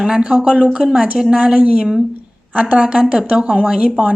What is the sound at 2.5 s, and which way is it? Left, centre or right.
A woman's voice, right.